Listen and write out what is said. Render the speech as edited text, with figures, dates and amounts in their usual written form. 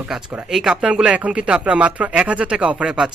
কাজ করা। এই কাপ্তানগুলো এখন কিন্তু আপনারা মাত্র 1000 টাকা অফারে পাচ্ছেন।